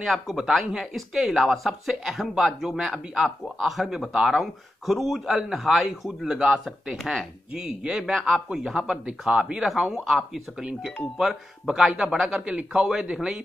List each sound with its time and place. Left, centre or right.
0.0 s a man's voice: centre
8.9 s a man's voice: centre
10.0 s a man's voice: centre